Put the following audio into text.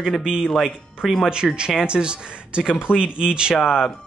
Going to be like pretty much your chances to complete each